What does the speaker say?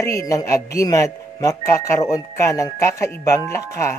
Ng agimat, makakaroon ka ng kakaibang lakas.